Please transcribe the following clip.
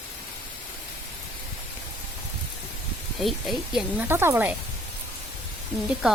ഏയ് ഏയ്, എങ്ങട്ടാ തവളെ? നിന്റെ.